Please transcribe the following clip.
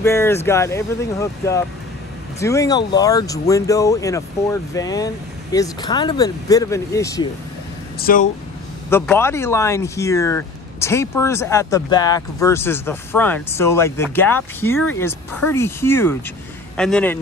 Bear's got everything hooked up. Doing a large window in a Ford van is kind of a bit of an issue. So the body line here tapers at the back versus the front. So like the gap here is pretty huge, and then it